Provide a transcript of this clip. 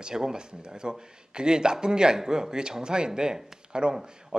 제공받습니다. 그래서 그게 나쁜 게 아니고요. 그게 정상인데 가령.